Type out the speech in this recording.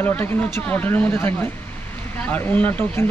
সালোয়ারটা কিন্তু হচ্ছে কটনের মধ্যে থাকবে, আর ওড়নাটাও কিন্তু।